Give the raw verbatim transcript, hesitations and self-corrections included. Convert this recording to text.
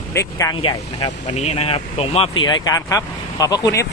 เล็กกลางใหญ่นะครับ วันนี้นะครับส่งมอบสี่รายการครับ ขอบพระคุณ F